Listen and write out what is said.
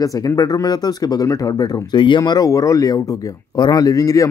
Second bedroom में जाता है, उसके बगल में थर्ड बेडरूम। तो ये हमारा ओवरऑल लेआउट हो गया। और हाँ, लिविंग एरिया।